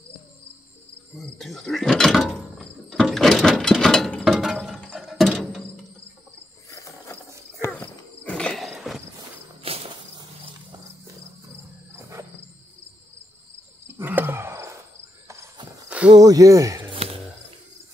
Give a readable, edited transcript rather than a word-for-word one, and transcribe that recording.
1, 2, 3. Oh yeah.